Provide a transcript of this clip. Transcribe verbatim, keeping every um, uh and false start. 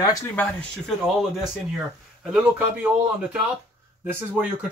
I actually managed to fit all of this in here. A little cubby hole on the top. This is where your